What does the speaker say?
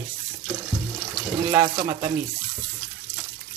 Ang lasa matamis.